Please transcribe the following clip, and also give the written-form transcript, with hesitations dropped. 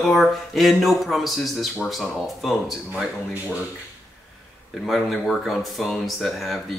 Bar, and no promises this works on all phones. It might only work on phones that have the